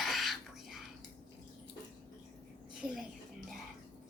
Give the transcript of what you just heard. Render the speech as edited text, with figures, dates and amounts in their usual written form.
Çilekinde.